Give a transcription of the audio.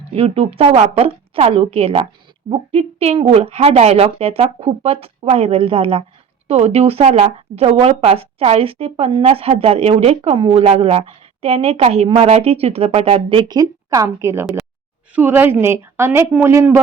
यूट्यूबचा वापर चालू केला. बुक्कीत टेंगूळ हा डायलॉग त्याचा खूपच व्हायरल झाला. तो दिवसाला जवळपास 40 ते 50 हजार एवढे कमवू लागला. त्याने काही मराठी चित्रपटात देखील काम केलं. सूरजने अनेक मुलींबरोबर.